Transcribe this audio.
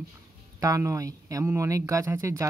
তা নয়, এমন অনেক গাছ আছে যা।